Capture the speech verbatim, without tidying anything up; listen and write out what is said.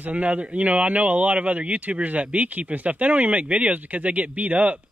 Another, you know, I know a lot of other YouTubers that beekeep and stuff, they don't even make videos because they get beat up.